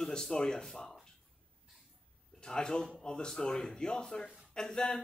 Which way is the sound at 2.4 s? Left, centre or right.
Centre.